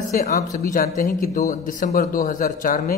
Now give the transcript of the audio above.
से आप सभी जानते हैं कि 2 दिसंबर 2004 में।